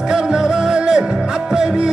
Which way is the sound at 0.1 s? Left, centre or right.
Centre.